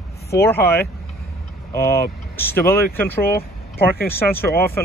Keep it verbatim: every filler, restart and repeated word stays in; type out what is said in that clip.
Four high, uh, stability control, parking sensor off and